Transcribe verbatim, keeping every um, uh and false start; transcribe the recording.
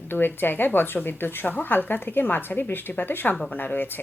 দু এক জায়গায় বজ্রবিদ্যুৎ সহ হালকা থেকে মাঝারি বৃষ্টিপাতের সম্ভাবনা রয়েছে।